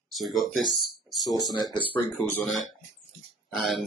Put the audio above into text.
So we've got this sauce on it, the sprinkles on it, and